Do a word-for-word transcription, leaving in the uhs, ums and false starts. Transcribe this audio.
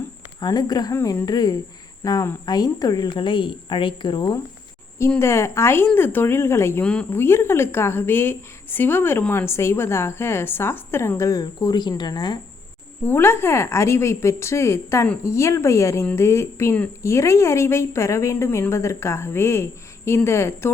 அனுக்கிரகம் என்று நாம் ஐந்தொழில்களை அழைக்கிறோம். இந்த ஐந்து தொழில்களையும் உயிர்களுக்காகவே சிவபெருமான் செய்வதாக சாஸ்திரங்கள் கூறுகின்றன. உலக அறிவை பெற்று தன் இயல்பை அறிந்து பின் இறை அறிவை பெற வேண்டும் என்பதற்காகவே இந்த.